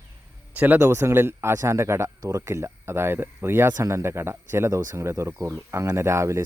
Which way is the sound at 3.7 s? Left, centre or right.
Right.